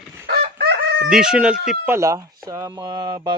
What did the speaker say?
Additional tip pala sa mga